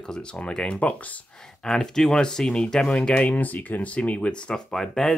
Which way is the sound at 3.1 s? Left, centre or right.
Left.